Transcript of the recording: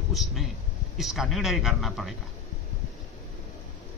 उसमें इसका निर्णय करना पड़ेगा।